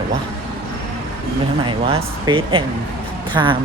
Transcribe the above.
วะ ไปทางไหนวะ Space and Time.